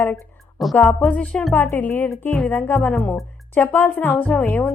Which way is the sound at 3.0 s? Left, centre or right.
Left.